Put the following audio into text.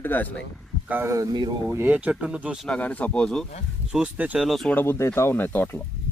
కాసినాయి. మీరు ఏ చెట్టును చూసినా కానీ సపోజు చూస్తే చేలో చూడబుద్ధి అవుతా ఉన్నాయి తోటలో.